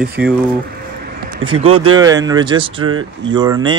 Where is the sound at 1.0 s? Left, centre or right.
Right.